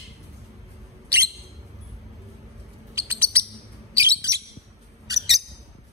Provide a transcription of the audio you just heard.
(no speech)